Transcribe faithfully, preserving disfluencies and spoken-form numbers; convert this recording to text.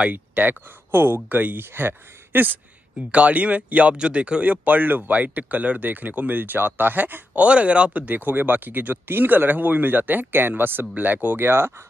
High tech हो गई है। इस गाड़ी में ये आप जो देख रहे हो ये pearl white colour देखने को मिल जाता है। और अगर आप देखोगे बाकी के जो तीन कलर हैं वो भी मिल जाते हैं। कैनवास ब्लैक हो गया,